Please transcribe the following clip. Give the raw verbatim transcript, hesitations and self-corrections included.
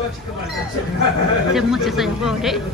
རྩེད་མོ་རྩེ་ས་ཡག་པོ་རེད།